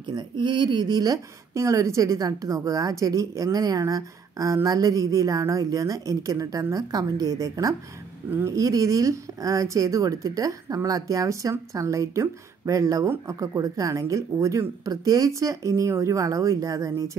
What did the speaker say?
ഈ രീതിയിൽ നിങ്ങളൊരു ചെടി നട്ട് നോക്കുക. ആ ചെടി എങ്ങനെയാണ്, നല്ല രീതിയിലാണോ ഇല്ലയോ എന്ന് എനിക്കെന്നിട്ടൊന്ന് കമൻറ്റ് ചെയ്തേക്കണം. ഈ രീതിയിൽ ചെയ്ത് കൊടുത്തിട്ട് നമ്മൾ അത്യാവശ്യം സൺലൈറ്റും വെള്ളവും ഒക്കെ കൊടുക്കുകയാണെങ്കിൽ ഒരു പ്രത്യേകിച്ച് ഇനി ഒരു വളവും ഇല്ലാതെ തന്നെ ഈ